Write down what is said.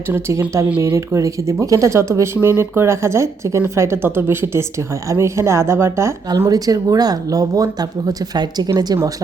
জন্য চিকেনটা আমি মেরিনেট করে রেখে দেবো। চিকেনটা যত বেশি মেরিনেট করে রাখা যায় চিকেন ফ্রাইটা তত বেশি টেস্টি হয়। আমি এখানে আদা বাটা, লালমরিচের গুঁড়া, লবণ, তারপর হচ্ছে ফ্রাইড চিকেনের যে মশলা।